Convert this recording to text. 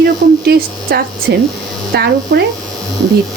কীরকম টেস্ট চাচ্ছেন তার উপরে ভিত্তি।